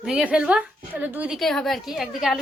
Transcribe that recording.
ভেঙে ফেলবো, তাহলে দুই দিকেই হবে আর কি, একদিকে আলু।